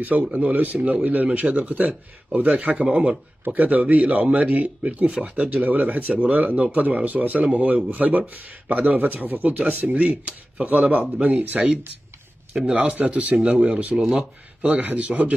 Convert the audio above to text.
ثور أنه لا يسلم له إلا لمن شهد القتال، وبذلك حكم عمر وكتب به إلى عماله بالكوفة. واحتج لهؤلاء بحديث أبي هريرة أنه قدم على رسول الله صلى الله عليه وسلم وهو بخيبر بعدما فتحوا، فقلت أسلم لي، فقال بعض بني سعيد ابن العاص لا تسلم له يا رسول الله، فذكر حديث وحجة.